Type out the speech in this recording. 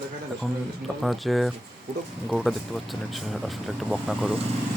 এখন আপনারা যে গরুটা দেখতে পাচ্ছেন, এটা আসলে একটা বকনা গরু।